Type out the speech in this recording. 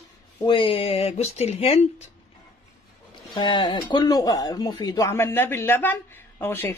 وجوزة الهند، فكله مفيد. وعملناه باللبن اهو شايفين.